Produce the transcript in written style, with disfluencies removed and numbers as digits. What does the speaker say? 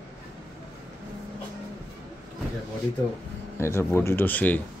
Body তো, এটার বডিটা সেই।